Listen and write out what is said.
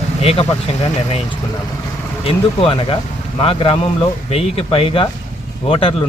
ఏకపక్షంగా నిర్ణయించుకున్నాము. ఎందుకు అనగా మా గ్రామంలో 1000కి పైగా ఓటర్లు.